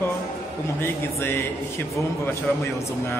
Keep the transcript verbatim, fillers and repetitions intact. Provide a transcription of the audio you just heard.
Umuntu yigize ikivumvu baca bamuyoza umwavu.